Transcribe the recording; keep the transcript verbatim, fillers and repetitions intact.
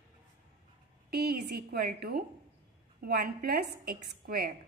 T is equal to one plus x square.